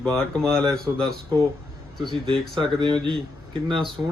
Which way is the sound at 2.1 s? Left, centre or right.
Centre.